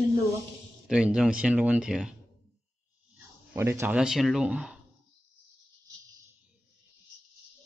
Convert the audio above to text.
线路。对你这种线路问题了，我得找一下线路。